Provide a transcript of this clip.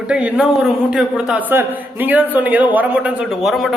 என்ன ஒரு மூட்டையை கொடுத்தா சார்? நீங்க தான் சொன்னீங்க ஏதோ உர மூட்டைன்னு சொல்லிட்டு. உர மூட்டை.